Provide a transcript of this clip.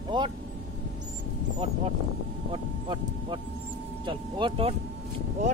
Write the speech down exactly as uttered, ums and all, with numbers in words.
ওঠ ওঠ ওঠ ওঠ ওঠ ওঠ, চল ওঠ ওঠ।